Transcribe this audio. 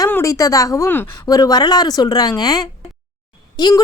முடித்ததாகவும் ஒரு வரலாறு சொல்கிறாங்க. இங்கு.